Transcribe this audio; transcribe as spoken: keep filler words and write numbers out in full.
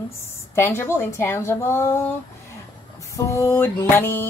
Tangible, intangible, food, money.